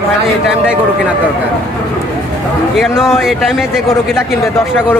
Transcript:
এই টাইমটাই গরু কেনার দরকার। কেন এই টাইমে যে গরু কিনা কিনবে, 10টা গরু।